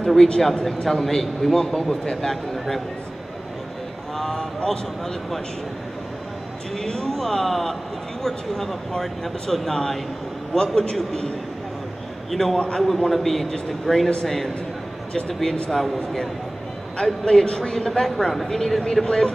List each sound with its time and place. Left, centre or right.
0.0 s a man's voice: centre
4.2 s a sound: centre
4.6 s a man's voice: centre
6.8 s a man's voice: centre
12.3 s a man's voice: centre
12.5 s a man's voice: centre
12.8 s a man's voice: centre
16.9 s a man's voice: centre
18.0 s a man's voice: centre
19.0 s a man's voice: left